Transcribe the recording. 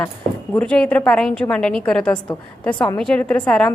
गुरुचरित्र पारायणची मांडणी करत असतो. तर स्वामीचरित्र सारामृत.